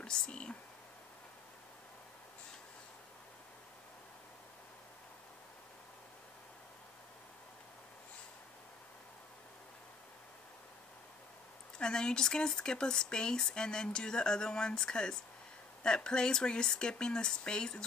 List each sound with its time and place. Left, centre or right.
0.0 s speech: centre
11.8 s speech: centre